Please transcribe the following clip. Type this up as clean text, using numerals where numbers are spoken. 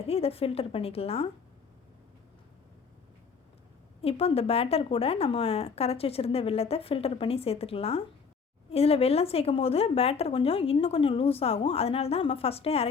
இதை ஃபில்டர் பண்ணிக்கலாம். இப்போ இந்த பேட்டர் கூட நம்ம கரைச்சி வச்சுருந்த வெல்லத்தை ஃபில்டர் பண்ணி சேர்த்துக்கலாம். இதில் வெல்லம் சேர்க்கும் போது பேட்டர் கொஞ்சம் இன்னும் கொஞ்சம் லூஸ் ஆகும். அதனால தான் நம்ம ஃபஸ்ட்டே அரை